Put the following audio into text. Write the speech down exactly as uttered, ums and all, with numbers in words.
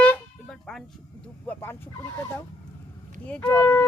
এবার পান পান সুপুরিটা দাও, দিয়ে জল।